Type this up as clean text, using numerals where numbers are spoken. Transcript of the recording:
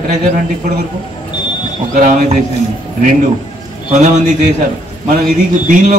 Treasure hunt ఇప్పటి వరకు? ఒక్కరు ఆమె చేసింది, రెండు కొంతమంది చేశారు. మనం ఇది దీనిలో.